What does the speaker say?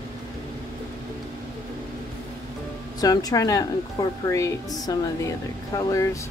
So I'm trying to incorporate some of the other colors.